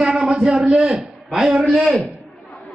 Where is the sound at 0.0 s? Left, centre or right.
Centre.